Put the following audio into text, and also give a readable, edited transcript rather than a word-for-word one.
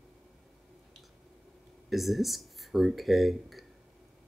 Is this fruitcake?